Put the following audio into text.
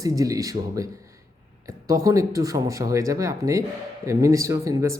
সিজিল issue হবে, তখন একটু সমস্যা হয়ে যাবে। আপনি ministry of investment.